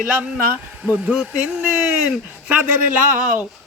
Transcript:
না বন্ধু 3 দিন সাদের লাউ।